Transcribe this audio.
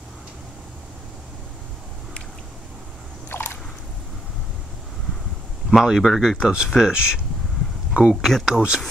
Molly, you better get those fish. Go get those